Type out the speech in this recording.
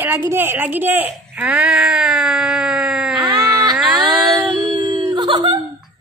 Lagi dek, lagi dek. Ah.